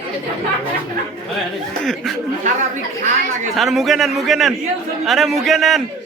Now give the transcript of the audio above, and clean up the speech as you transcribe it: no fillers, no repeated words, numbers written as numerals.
Sir, মুখে নেন, মুখে নেন, আরে মুখে নেন।